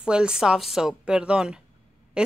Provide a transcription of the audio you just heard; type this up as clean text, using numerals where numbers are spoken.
Fue el Softsoap, perdón.